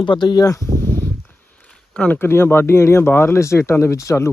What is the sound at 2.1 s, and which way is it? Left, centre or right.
Speech, left.